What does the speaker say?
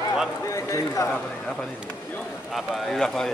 Hapa nini? Hapa. Hapa.